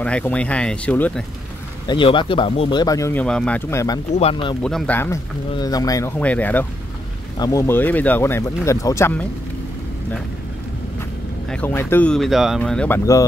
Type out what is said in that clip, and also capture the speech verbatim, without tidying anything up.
Con này hai không hai hai siêu lướt này. Đấy, nhiều bác cứ bảo mua mới bao nhiêu nhiều mà mà chúng mày bán cũ bán bốn trăm tám mươi, dòng này nó không hề rẻ đâu. À, mua mới bây giờ con này vẫn gần sáu trăm ấy. Đấy. hai không hai tư bây giờ mà nếu bản G.